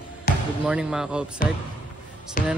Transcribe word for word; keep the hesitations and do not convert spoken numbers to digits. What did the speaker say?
Good morning mga ka-Hopesite. Sina